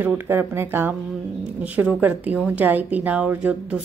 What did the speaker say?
उठकर अपने काम शुरू करती हूँ, चाय पीना और जो दूसरे।